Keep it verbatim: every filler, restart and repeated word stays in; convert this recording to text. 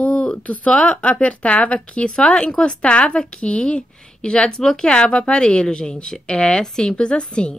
Tu só apertava aqui, só encostava aqui e já desbloqueava o aparelho, gente. É simples assim.